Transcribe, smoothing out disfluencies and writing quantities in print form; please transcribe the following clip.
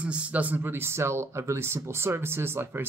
Business doesn't really sell really simple services, like for